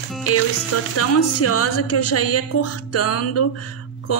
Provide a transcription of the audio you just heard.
Eu estou tão ansiosa que eu já ia cortando com